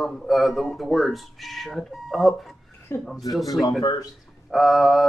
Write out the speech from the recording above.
The words, shut up. I'm still Who's on sleeping. first?